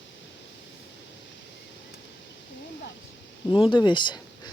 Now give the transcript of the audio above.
Ну, дивись.